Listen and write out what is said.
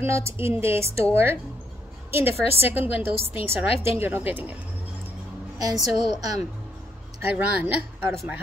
Not in the store in the first second when those things arrive, then you're not getting it. And so I ran out of my